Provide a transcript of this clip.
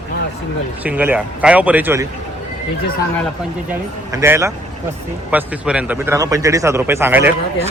हा, single. Single या. काय ऑफर याची वाली? याचे सांगायला 45. आणि द्यायला? 35. 35 पर्यंत. मित्रांनो, 45,000 रुपये सांगायला आहेत.